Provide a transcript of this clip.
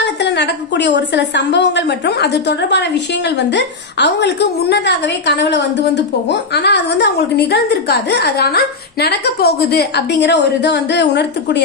காலத்துல நடக்கக்கூடிய ஒரு சில சம்பவங்கள் மற்றும் அது தொடர்பான விஷயங்கள் வந்து அவங்களுக்கு முன்னதாகவே கனவுல வந்து வந்து போகும். ஆனா அது வந்து அவங்களுக்கு நிகழ்ந்திருக்காது, அது ஆனா நடக்க போகுது அப்படிங்கிற ஒரு இதை வந்து உணர்த்தக்கூடிய.